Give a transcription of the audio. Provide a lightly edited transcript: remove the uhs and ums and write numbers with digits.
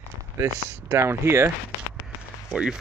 This down here, what you